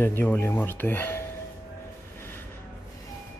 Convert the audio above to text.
Делали МРТ.